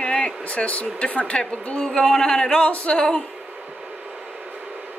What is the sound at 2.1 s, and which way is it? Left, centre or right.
Speech, centre.